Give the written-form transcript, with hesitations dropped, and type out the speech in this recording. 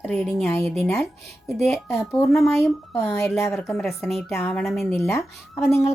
Reading ആയതിനാൽ ഇത് പൂർണ്ണമായും എല്ലാവർക്കും റെസനേറ്റ് ആവണമെന്നില്ല. അപ്പോൾ നിങ്ങൾ